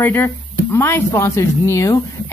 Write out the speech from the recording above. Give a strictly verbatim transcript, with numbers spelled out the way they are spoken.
My sponsor's new.